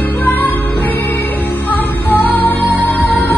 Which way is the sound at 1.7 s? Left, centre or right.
Left.